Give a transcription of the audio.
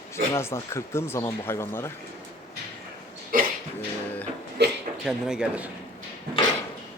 İşte en azından kırptığım zaman bu hayvanları kendine gelir.